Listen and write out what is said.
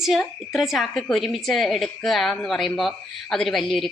ഇത്ര ചാക്കൊക്കെ ഒരുമിച്ച് എടുക്കുക എന്ന് പറയുമ്പോൾ അതൊരു വലിയൊരു.